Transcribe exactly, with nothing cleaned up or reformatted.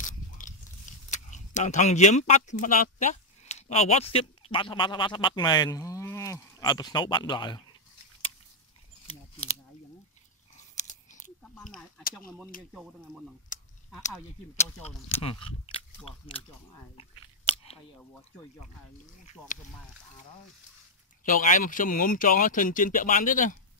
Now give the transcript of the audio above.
ដល់ថងយាមបាត់មកដល់ផ្ទះដល់វត្តសៀបបាត់បាត់បាត់បាត់មែនឲ្យប្រស្នូបាត់ដល់ មកពីរៃចឹងកាប់បានអាចុងឲ្យមុនយើងចូលទៅមុនហ្នឹងឲ្យយើងជិះម៉ូតូចូលហ្នឹងវត្តក្នុងចងឯងហើយវត្តជួយចងឯងចងសមម៉ែស្អាតហើយ ចងឯងខ្ញុំងុំចងហើយធ្វើជិនពាក់បានទៀតណា។